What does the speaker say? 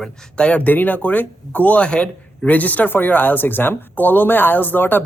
তাই আর দেরি না করে go ahead, register for your IELTS exam. কলমে আইএলটিএস দেওয়াটা।